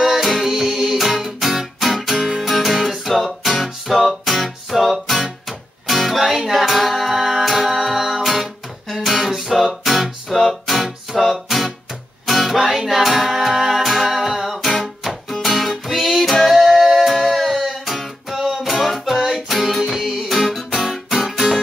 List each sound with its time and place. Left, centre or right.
0.0 s music: centre
6.3 s singing: centre
8.9 s music: centre